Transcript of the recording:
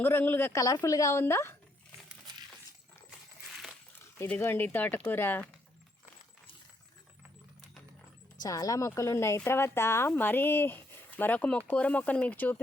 రంగురంగులుగా కలర్ఫుల్గా ఉందో. ఇదిగోండి తోటకూర. చాలా మొక్కలు ఉన్నాయి. తర్వాత మరొక కూర మొక్కను మీకు.